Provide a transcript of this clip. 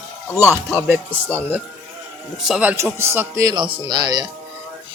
Allah, tablet ıslandı. Bu sefer çok ıslak değil aslında her yer.